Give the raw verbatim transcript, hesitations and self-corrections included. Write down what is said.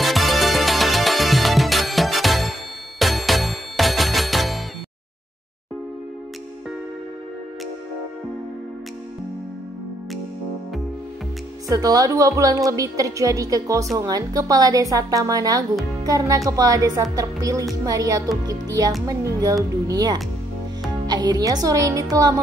Setelah dua bulan lebih terjadi kekosongan Kepala Desa Tamanagung karena Kepala Desa terpilih Mariatul Kiptiah meninggal dunia. Akhirnya sore ini telah